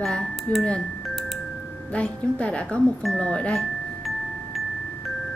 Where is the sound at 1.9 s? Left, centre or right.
Centre.